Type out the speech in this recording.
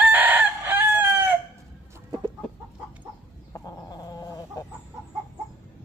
(no speech)